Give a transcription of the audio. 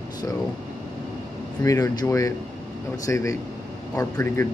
So for me to enjoy it, I would say they are pretty good.